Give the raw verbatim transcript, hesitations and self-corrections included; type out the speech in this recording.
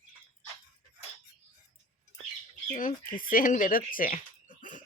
হুম, কি সেন্ট বেরোচ্ছে।